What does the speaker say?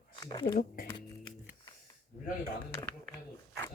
이렇게. 물량이 많으면 그렇게 해도.